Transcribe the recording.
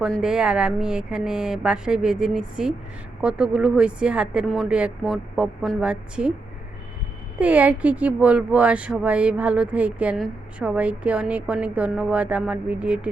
দেয়। আর আমি এখানে বাসায় ভেজে নিচ্ছি, কতগুলো হয়েছে হাতের মধ্যে এক মুঠ পপকর্ন বাচ্ছি। তো এই আর কি কি বলবো, আর সবাই ভালো থাকেন। সবাইকে অনেক অনেক ধন্যবাদ আমার ভিডিওটি।